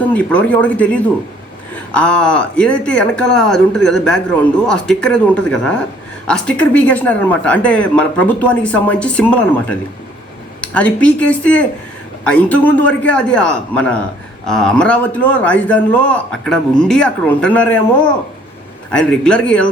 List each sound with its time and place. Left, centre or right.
0.1 s a man's voice: centre
18.9 s speech: centre